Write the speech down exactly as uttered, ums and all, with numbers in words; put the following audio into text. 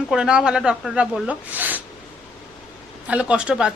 করে নেওয়া ভালো, ডক্টররা বললো, তাহলে কষ্ট পাচ্ছে।